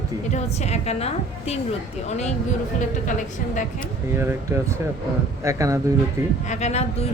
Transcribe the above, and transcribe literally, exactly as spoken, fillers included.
এটা হচ্ছে একানা তিন রত্তি, অনেক বিউটিফুল একটা কালেকশন দেখেন। এই আর একটা আছে আপনার এক আনা দুই রতি। একানা দুই।